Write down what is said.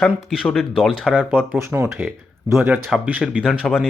প্রশান্ত কিশোরের দল ছাড়ার পর প্রশ্ন ওঠে, 2026-এর বিধানসভা।